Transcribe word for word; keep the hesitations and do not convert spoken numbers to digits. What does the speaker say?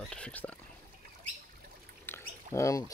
I have to fix that. Um,